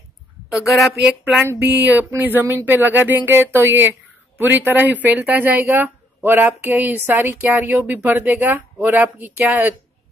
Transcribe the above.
अगर आप एक प्लांट भी अपनी जमीन पे लगा देंगे तो ये पूरी तरह ही फैलता जाएगा और आपके सारी क्यारियों भी भर देगा और आपकी क्या।